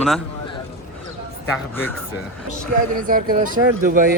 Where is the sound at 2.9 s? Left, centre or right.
Right.